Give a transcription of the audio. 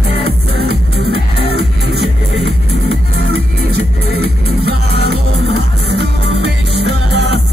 Mary Jane, Mary Jane, warum hast du mich verlassen?